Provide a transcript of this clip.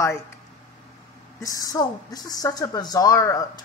Like, this is such a bizarre